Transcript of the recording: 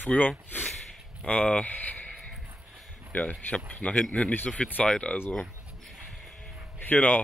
Früher. Ja, ich habe nach hinten nicht so viel Zeit, also genau.